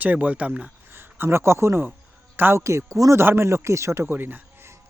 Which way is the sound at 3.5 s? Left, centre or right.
Right.